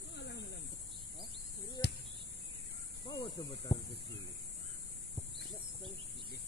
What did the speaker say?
Bawa sebentar ke sini.